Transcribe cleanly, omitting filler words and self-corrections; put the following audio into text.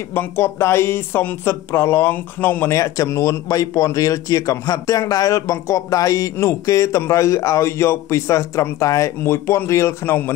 បង្គាប់ដៃសុំសិទ្ធិប្រឡងក្នុងម្នាក់ចំនួន3000រៀលជាកំហិត ទាំងដែលបង្គាប់ដៃនោះគេតម្រូវឲ្យយកពីសិស្សត្រឹមតែ1000រៀលក្នុងម្